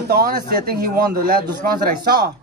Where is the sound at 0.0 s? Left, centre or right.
Right.